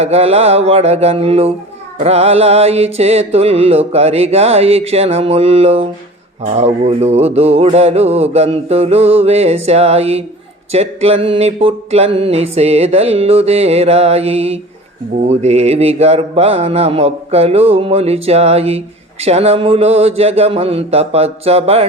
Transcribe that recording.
గల వడగన్లు రాలాయి చేతుల్లో కరిగాయి క్షణముల్లో. ఆవులు దూడలు గంతులు వేశాయి, చెట్లన్ని పుట్లన్ని సేదల్లు దేరాయి. భూదేవి గర్భాన మొక్కలు మొలిచాయి, క్షణములో జగమంత పచ్చబ.